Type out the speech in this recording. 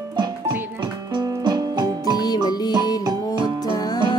Sige na. Hindi malilimutan.